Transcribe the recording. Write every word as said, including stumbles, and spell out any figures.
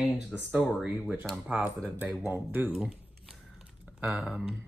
Change the story, which I'm positive they won't do. Um,